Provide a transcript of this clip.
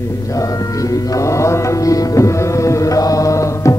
जाति का।